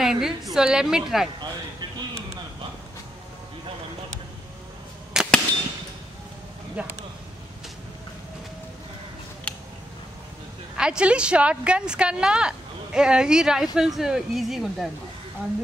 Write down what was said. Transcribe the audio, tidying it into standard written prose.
అయింది. So let me try. Actually short guns కన్నా ఈ రైఫిల్స్ ఈజీగా ఉంటాయి అన్నమాట.